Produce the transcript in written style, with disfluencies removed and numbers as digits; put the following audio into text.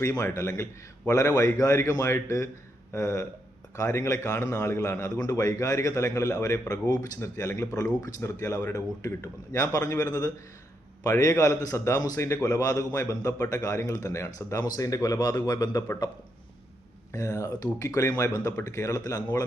എക്സ്ട്രീമായിട്ട് അല്ലെങ്കിൽ വളരെ വൈകാരികമായിട്ട് കാര്യങ്ങളെ കാണുന്ന ആളുകളാണ്. അതുകൊണ്ട് വൈകാരിക തലങ്ങളിൽ അവരെ പ്രകോപിപ്പിച്ച് നിർത്തിയാൽ അല്ലെങ്കിൽ പ്രലോഭിപ്പിച്ച് നിർത്തിയാൽ അവരുടെ വോട്ട് കിട്ടുമെന്ന്. ഞാൻ പറഞ്ഞു വരുന്നത് പഴയ കാലത്ത് സദ്ദാം ഹുസൈന്റെ കൊലപാതകവുമായി ബന്ധപ്പെട്ട കാര്യങ്ങൾ തന്നെയാണ്. സദ്ദാം ഹുസൈന്റെ കൊലപാതകവുമായി ബന്ധപ്പെട്ട തൂക്കിക്കൊലയുമായി ബന്ധപ്പെട്ട് കേരളത്തിൽ അങ്ങോളം.